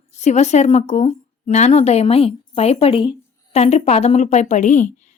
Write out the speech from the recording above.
శివశర్మకు జ్ఞానోదయమై భయపడి తండ్రి పాదములపై పడి.